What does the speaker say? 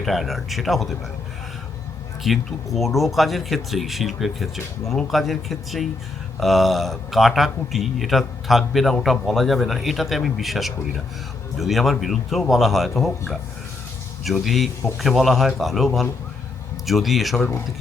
Adult, সেটা হতে পারে। কিন্তু কোনো কাজের ক্ষেত্রেই, শিল্পের ক্ষেত্রে কোনো কাজের ক্ষেত্রেই কাটাকুটি এটা থাকবে না, ওটা বলা যাবে না, এটাতে আমি বিশ্বাস করি না। যদি আমার বিরুদ্ধেও বলা হয় তো হোক না, যদি পক্ষে বলা হয় তাহলেও ভালো। যদি এসবের মধ্যে।